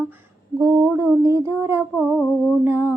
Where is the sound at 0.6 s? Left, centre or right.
Centre.